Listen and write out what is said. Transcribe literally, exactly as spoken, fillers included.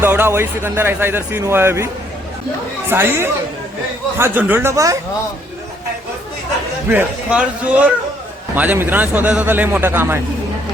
दौड़ा वही सिकंदर, ऐसा इधर सीन हुआ है अभी. साई, हा जनरल डबा आहे, बेकार जोर. माझ्या मित्रांना शोधायचं तर लय मोठं काम आहे.